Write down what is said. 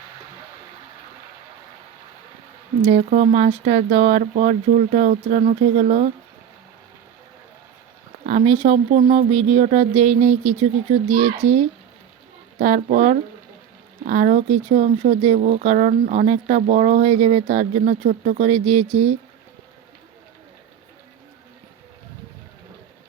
দেখো মাছটা দেওয়ার পর ঝোলটা উতরান উঠে গেল। আমি সম্পূর্ণ ভিডিওটা দেই নেই, কিছু কিছু দিয়েছি, তারপর আরও কিছু অংশ দেব, কারণ অনেকটা বড় হয়ে যাবে, তার জন্য ছোট্ট করে দিয়েছি।